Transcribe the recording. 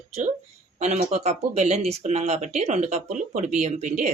మనం ఒక కప్పు బెల్లం తీసుకున్నాం కాబట్టి 2 కప్పులు పొడి బియ్యం పిండి.